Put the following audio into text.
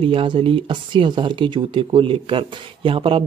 रियाज अली 80,000 के जूते को लेकर। यहाँ पर आप।